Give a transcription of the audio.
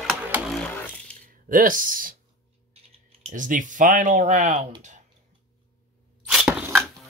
This is the final round.